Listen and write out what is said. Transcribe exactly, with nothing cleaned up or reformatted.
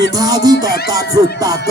เท้าที่แบบการฝึกปาก